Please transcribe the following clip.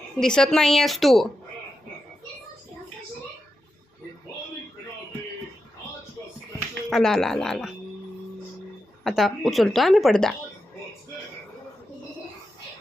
दिसत नाही आहेस तू. आला आला आला आला. आता उचलतो आम्ही पडदा.